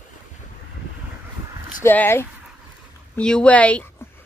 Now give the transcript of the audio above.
Stay. You wait.